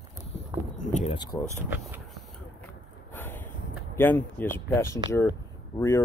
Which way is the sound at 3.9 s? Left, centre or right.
Centre.